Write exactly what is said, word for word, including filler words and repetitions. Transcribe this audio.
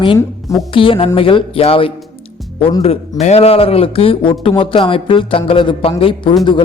முக்கிய நன்மைகள் யாவை? ஒன்று, மேலாளர்களுக்கு ஒட்டுமொத்த அமைப்பில் தங்களது பங்கை புரிந்து.